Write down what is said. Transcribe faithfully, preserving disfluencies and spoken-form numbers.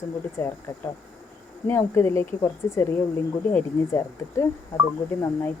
കൂടി ചേർക്കട്ടോ. ഇനി നമുക്കിതിലേക്ക് കുറച്ച് ചെറിയ ഉള്ളിയും കൂടി അരിഞ്ഞ് ചേർത്തിട്ട് അതും കൂടി നന്നായിട്ട്.